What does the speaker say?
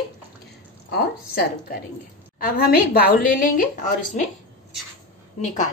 और सर्व करेंगे। अब हम एक बाउल ले लेंगे और इसमें निकाल।